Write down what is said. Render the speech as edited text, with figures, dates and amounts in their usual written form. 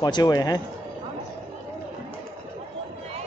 पहुँचे हुए हैं।